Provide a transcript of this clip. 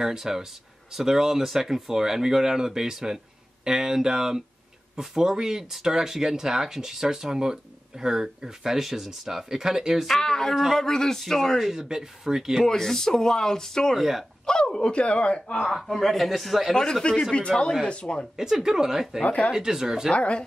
Parents' house. So they're all on the second floor, and we go down to the basement. And before we start actually getting to action, she starts talking about her fetishes and stuff. It kind of, it was. I remember this story. She's a bit freaky. Boys, this is a wild story. Yeah. Oh, okay, all right. Ah, I'm ready. And this is like, and I didn't think you'd be telling this one. It's a good one, I think. Okay. It deserves it. All right.